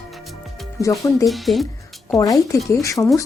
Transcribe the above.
যখন দেখবেন কড়াই থেকে সমস্ত